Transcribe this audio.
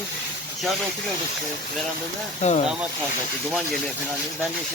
Dışarıda oturuyorduk işte verandada. Ha. Damat kavga etti. Duman geliyor falan dedi. Ben de.